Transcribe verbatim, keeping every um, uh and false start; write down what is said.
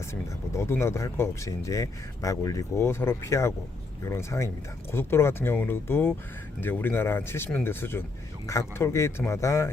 같습니다. 뭐 너도 나도 할 거 없이 이제 막 올리고 서로 피하고 이런 상황입니다. 고속도로 같은 경우도 이제 우리나라 한 칠십 년대 수준, 각 톨게이트마다.